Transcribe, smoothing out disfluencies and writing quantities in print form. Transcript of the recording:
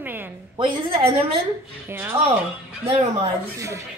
Wait, this is the Enderman? Yeah. Oh, never mind. This is the.